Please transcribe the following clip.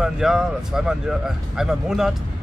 Im Jahr oder zweimal im Jahr, einmal im Monat.